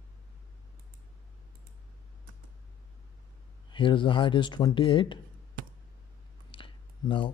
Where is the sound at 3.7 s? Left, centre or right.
Centre.